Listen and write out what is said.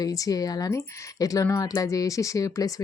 చేయాలని ఎట్లనో అట్లా చేసి షేప్లెస్.